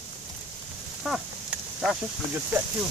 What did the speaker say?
Huh. Gosh, this is a good set too.